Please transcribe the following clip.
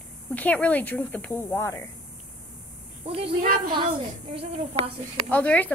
We can't really drink the pool water. Well, there's a little faucet. There's a little faucet. Oh, there is a